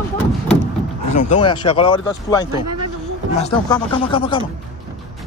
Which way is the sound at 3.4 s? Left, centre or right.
Centre.